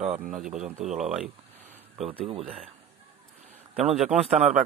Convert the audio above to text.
ଅରଣ୍ୟ, ଜୀବଜନ୍ତୁ, ଜଳବାୟୁ ପ୍ରଭୃତିକୁ ବୁଝାଏ। ତେଣୁ ଯେକୌଣସି ସ୍ଥାନର।